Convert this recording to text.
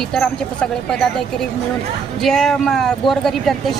इतर आमचे सगळे पदाधिकारी मिळून जे गोरगरीब जनतेशी.